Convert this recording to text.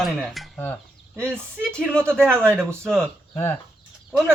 জানি না। হ্যাঁ। এই চিঠির মতো দেখা যায় এটা, বুঝছো? হ্যাঁ। ওমরা।